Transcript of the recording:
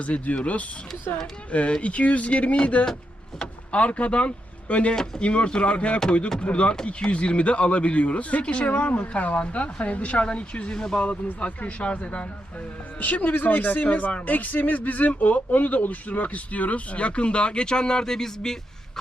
Ediyoruz. Güzel. 220'yi de arkadan öne, inverter arkaya koyduk. Buradan 220 de alabiliyoruz. Peki şey var mı karavanda? Hani dışarıdan 220 bağladığınızda aküyü şarj eden Şimdi bizim kondaktör var mı? eksiğimiz bizim o. Onu da oluşturmak istiyoruz. Yakında. Geçenlerde biz bir